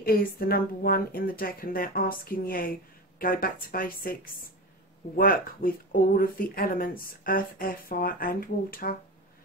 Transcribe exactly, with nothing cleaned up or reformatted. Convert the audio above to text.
Is the number one in the deck, and they're asking you, go back to basics, work with all of the elements, earth, air, fire and water.